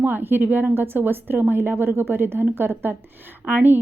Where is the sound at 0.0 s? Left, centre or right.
Right.